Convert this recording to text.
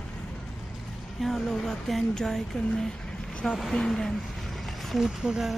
यहाँ लोग आते हैं एंजॉय करने, shopping and food वगैरह।